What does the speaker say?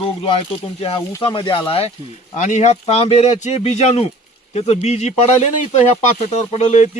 रोग जो आहे तो तुमच्या ह्या ऊसामध्ये आलाय आणि ह्या तांबेऱ्याचे बीजाणू, त्याचं बीजी पडाले ना इथं, ह्या पाचटावर पडले.